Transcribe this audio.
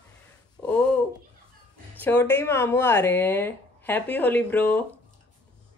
ओ छोटे ही मामू आ रहे हैं। Happy Holi bro.